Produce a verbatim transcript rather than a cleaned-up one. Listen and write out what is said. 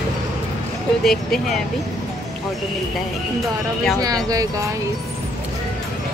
तो देखते हैं अभी ऑटो मिलता है। बारह बजे आ गए गाइस।